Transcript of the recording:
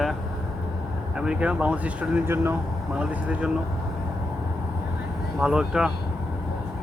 America Bangladeshi স্টুডেন্টদের জন্য, বাংলাদেশিদের জন্য ভালো একটা।